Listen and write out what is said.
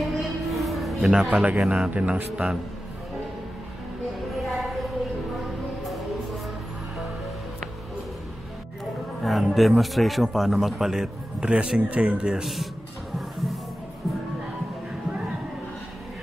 Pinapalagyan natin ng stand. Yan, demonstration paano magpalit, dressing changes.